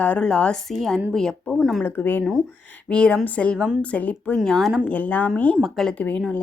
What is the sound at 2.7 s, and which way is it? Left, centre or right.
A woman's voice, centre.